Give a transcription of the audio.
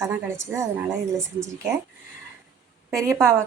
தான் கிடச்சிது, அதனால் இதில் செஞ்சுருக்கேன். பெரிய பாவக்காய்.